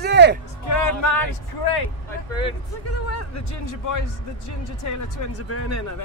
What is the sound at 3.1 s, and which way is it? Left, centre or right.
Speech, left.